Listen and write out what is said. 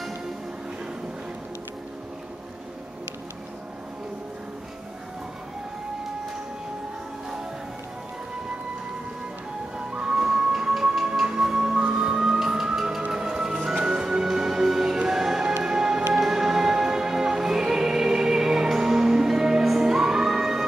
(no speech)